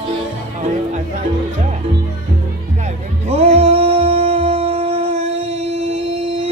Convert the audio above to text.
Ôi.